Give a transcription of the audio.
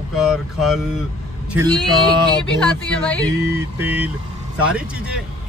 कर, खल, छिलका, घी भी खाती है भाई, घी, तेल, सारी चीजें।